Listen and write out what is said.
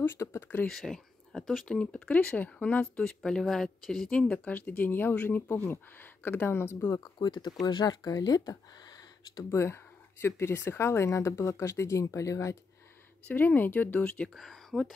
То, что под крышей. А то, что не под крышей, у нас дождь поливает через день да каждый день. Я уже не помню, когда у нас было какое-то такое жаркое лето, чтобы все пересыхало и надо было каждый день поливать. Все время идет дождик. Вот.